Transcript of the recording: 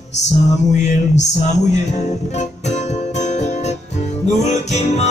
Samuel, Samuel, nu-l chema.